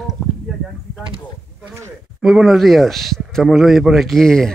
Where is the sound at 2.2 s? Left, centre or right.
Centre.